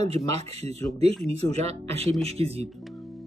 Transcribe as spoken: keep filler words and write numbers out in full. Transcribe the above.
De marketing desse jogo desde o início eu já achei meio esquisito.